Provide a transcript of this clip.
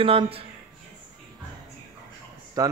Genannt. Dann